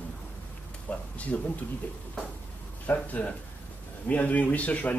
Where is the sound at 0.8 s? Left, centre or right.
Left.